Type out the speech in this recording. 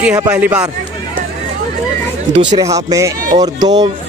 है पहली बार दूसरे हाफ में और दो।